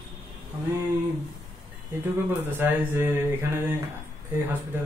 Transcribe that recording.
আমি এটুকু বলতে চাই যে এখানে এই হসপিটাল।